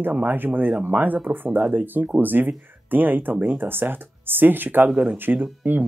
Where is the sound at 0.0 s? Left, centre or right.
Right.